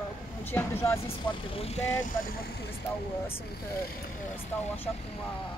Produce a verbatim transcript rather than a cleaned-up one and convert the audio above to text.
Lucian deja a zis foarte multe, într-adevăr lucrurile stau, sunt, stau așa cum a,